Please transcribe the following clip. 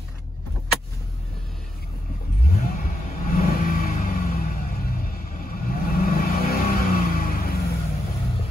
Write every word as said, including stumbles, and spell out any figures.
(no speech)